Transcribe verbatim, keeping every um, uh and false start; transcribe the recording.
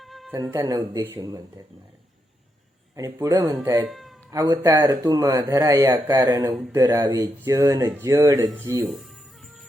संतांना उद्देशून म्हणतात महाराज. आणि पुढं म्हणतायत, अवतार तुम्हा धराया कारण उद्धरावे जन जड जीव.